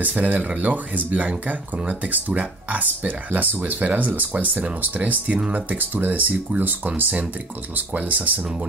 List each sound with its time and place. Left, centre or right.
0.0 s speech: right